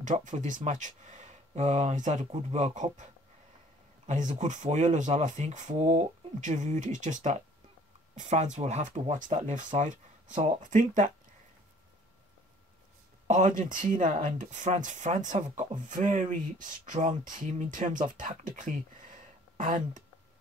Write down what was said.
Dropped for this match. He's had a good World Cup and he's a good foil as well, I think, for Giroud. It's just that France will have to watch that left side. So I think that Argentina and France have got a very strong team in terms of tactically and